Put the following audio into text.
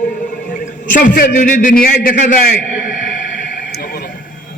সবচেয়ে যদি দুনিয়ায় দেখা যায়।